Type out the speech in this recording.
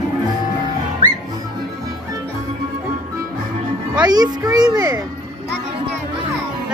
Why are you screaming?